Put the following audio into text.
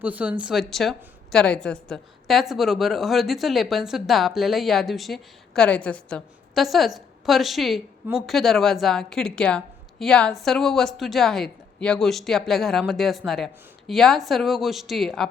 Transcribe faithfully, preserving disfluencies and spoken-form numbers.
पुसून स्वच्छ करायचं असतं. त्याचबरोबर हळदीचं लेपनसुद्धा आपल्याला या दिवशी करायचं असतं. तसंच फरशी, मुख्य दरवाजा, खिडक्या या सर्व वस्तू ज्या आहेत, या गोष्टी आपल्या घरामध्ये असणाऱ्या या सर्व गोष्टी.